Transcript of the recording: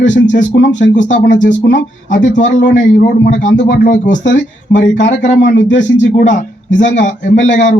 చేసుకున్నాం, శంకుస్థాపన చేసుకున్నాం. అతి త్వరలోనే ఈ రోడ్డు మనకు అందుబాటులోకి వస్తుంది. మరి ఈ కార్యక్రమాన్ని ఉద్దేశించి కూడా నిజంగా ఎమ్మెల్యే గారు.